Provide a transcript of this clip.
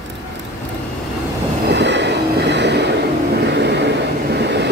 (no speech)